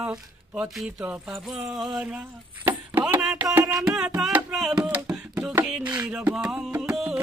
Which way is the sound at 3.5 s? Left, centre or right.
Right.